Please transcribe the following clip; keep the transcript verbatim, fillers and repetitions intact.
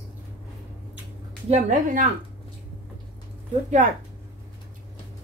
เยี่ยมเลยพี่น้อง สุดยอด